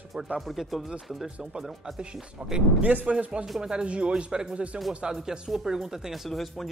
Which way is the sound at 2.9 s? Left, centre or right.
Right.